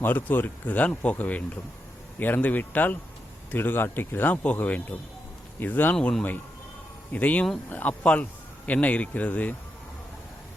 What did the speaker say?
மருத்துவருக்கு தான் போக வேண்டும். இறந்துவிட்டால் திடுகாட்டுக்கு தான் போக வேண்டும். இதுதான் உண்மை. இதையும் அப்பால் என்ன இருக்கிறது?